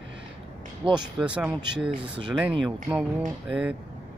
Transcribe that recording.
Лошото е само, че за съжаление отново е